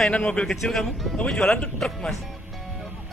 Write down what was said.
Mainan mobil kecil kamu? Kamu jualan tuh truk, Mas.